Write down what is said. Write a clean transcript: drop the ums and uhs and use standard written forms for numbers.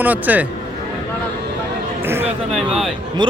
মনে হচ্ছে?